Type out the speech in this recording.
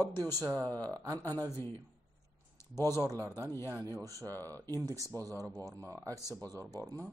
Oddiy o'sha an'anaviy bozorlardan, ya'ni o'sha indeks bozori bormi, aksiya bozori bormi?